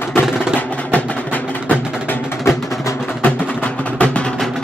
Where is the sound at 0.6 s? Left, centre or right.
Left.